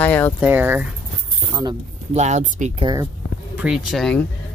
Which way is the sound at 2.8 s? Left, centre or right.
Centre.